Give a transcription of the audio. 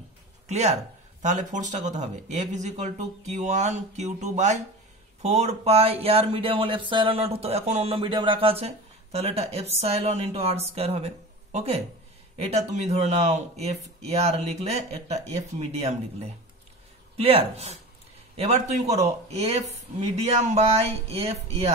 Clear? তাহলে ফোর্সটা কত হবে? F is equal to Q1 Q2 by 4 pi air medium হলে এপসাইলন not হতো, এখন অন্য মিডিয়াম রাখা আছে, তাহলে এটা এপসাইলন ইন্টু আর স্কোয়ার হবে। ওকে, এটা তুমি ধরে নাও এফ এয়ার লিখলে, একটা এফ মিডিয়াম লিখলে। ক্লিয়ার? এবার তুমি করো F medium by F air.